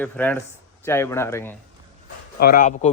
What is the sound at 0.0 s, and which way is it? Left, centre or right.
Speech, centre.